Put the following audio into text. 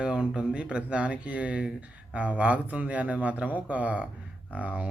ఉంటుంది, ప్రతిదానికి వాగుతుంది అనేది మాత్రం ఒక.